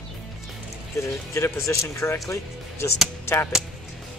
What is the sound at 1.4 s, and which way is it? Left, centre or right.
Speech, left.